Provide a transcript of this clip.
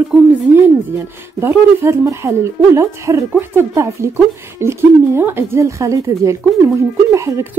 مزيان مزيان. ضروري في هذه المرحلة الأولى تحركوا حتى تضاعف لكم الكمية ديال الخليط ديالكم. المهم كل ما حركتوا.